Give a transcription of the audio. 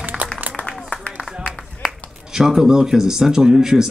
Chocolate milk has essential nutrients.